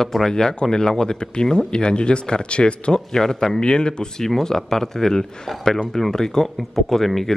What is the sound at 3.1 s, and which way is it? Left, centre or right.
Speech, centre.